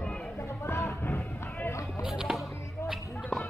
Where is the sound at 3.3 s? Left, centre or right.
Centre.